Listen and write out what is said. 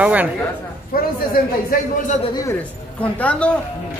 Bueno. Fueron 66 bolsas de víveres, contando.